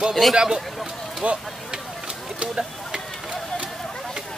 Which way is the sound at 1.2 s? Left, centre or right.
Right.